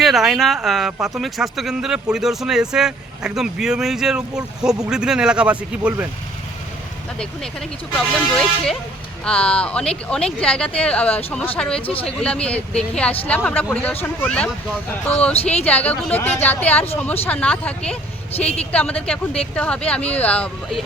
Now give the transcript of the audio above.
রায়না প্রাথমিক স্বাস্থ্যকেন্দ্রে পরিদর্শনে এসে একদম বিএমএইচের উপর ক্ষোভ উগড়ে দিলেন এলাকাবাসী, কি বলবেন? না, দেখুন, এখানে কিছু প্রবলেম রয়েছে, অনেক অনেক জায়গাতে সমস্যা রয়েছে, সেগুলো আমি দেখে আসলাম, আমরা পরিদর্শন করলাম। তো সেই জায়গাগুলোতে যাতে আর সমস্যা না থাকে সেই দিকটা আমাদেরকে এখন দেখতে হবে। আমি